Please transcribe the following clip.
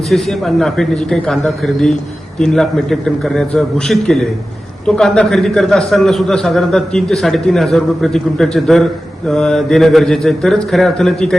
NCCF आणि नाफेडने जी काही कांदा खरेदी 3 लाख मेट्रिक टन करण्याचं घोषित केले आहे, तो कांदा खरेदी करत असताना सुद्धा साधारणतः 3,000 ते 3,500 रुपये प्रति क्विंटलचे दर देणं गरजेचं आहे, तरच खऱ्या अर्थानं ती काही.